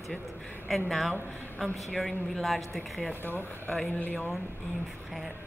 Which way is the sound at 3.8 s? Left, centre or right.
Left.